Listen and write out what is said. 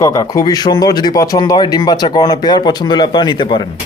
ককা খুবই সুন্দর, যদি পছন্দ হয় ডিম বাচ্চা করানো পেয়ার, পছন্দ হলে আপনারা নিতে পারেন।